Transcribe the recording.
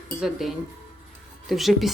За день. Ти вже після.